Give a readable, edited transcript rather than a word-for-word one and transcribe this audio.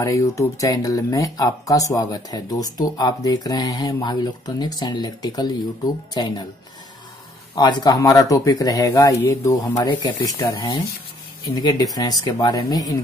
हमारे YouTube channel में आपका स्वागत है। दोस्तों, आप देख रहे हैं Mahavir electronics and electrical YouTube channel. आज का हमारा टॉपिक रहेगा ये दो हमारे कैपेसिटर हैं, इनके डिफरेंस के बारे में।